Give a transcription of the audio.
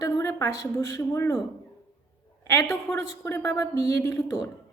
ধরে পাশে বসে বলল, এত খরচ করে বাবা বিয়ে দিল তোর।